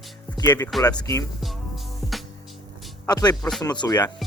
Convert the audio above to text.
W Kijewie Królewskim. A tutaj po prostu nocuję.